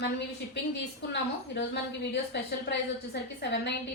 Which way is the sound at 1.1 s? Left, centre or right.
Left.